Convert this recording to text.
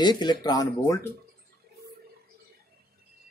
1 electron volt.